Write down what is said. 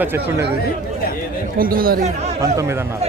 చెప్పుండేది ఇది? 19. 19 అన్నారు.